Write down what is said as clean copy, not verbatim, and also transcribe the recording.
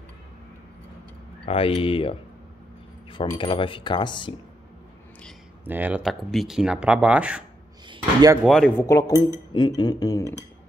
Aí, ó. De forma que ela vai ficar assim, né? Ela tá com o biquinho lá pra baixo. E agora eu vou colocar um